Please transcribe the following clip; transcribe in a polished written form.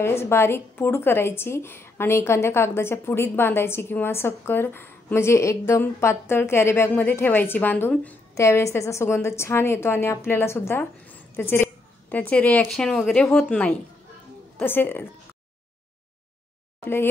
त्यावेळेस बारीक पूड करायची आणि एखाद्या कागदाच्या पुडीत बांधायची किंवा सक्कर म्हणजे एकदम पातळ कॅरीबॅगमध्ये ठेवायची बांधून. त्यावेळेस त्याचा सुगंध छान येतो आणि आपल्यालासुद्धा त्याचे रिॲक्शन वगैरे होत नाही. तसे आपल्या.